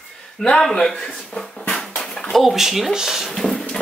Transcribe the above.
Namelijk aubergines.